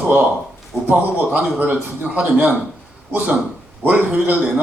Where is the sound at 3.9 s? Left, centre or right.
Right.